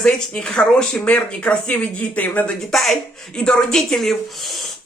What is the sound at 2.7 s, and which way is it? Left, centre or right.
Speech, centre.